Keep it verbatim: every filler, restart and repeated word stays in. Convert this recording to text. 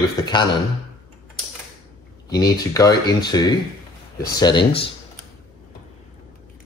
With the Canon, you need to go into your settings.